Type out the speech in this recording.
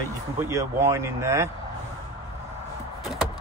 You can put your wine in there.